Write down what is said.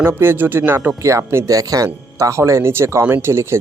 জনপ্রিয় জুটির নাটক কি আপনি দেখেন? তাহলে নিচে কমেন্টে লিখে।